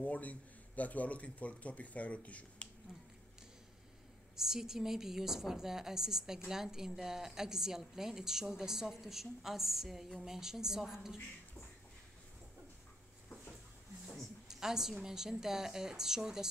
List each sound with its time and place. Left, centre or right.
0.0 s speech: left
2.9 s finger snapping: centre
4.4 s a woman's voice: centre
14.0 s a sound: centre
14.5 s a woman's voice: centre